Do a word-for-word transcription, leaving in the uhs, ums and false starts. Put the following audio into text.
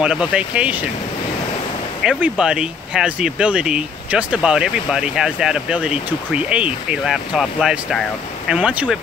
Of a vacation. Everybody has the ability, just about everybody has that ability to create a laptop lifestyle. And once you have